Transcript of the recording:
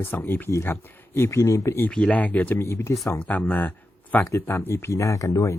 2 EP ครับ EP นี้เป็น EP แรกเดี๋ยวจะมี EP ที่ 2 ตามมา ฝากติดตาม EP หน้ากันด้วย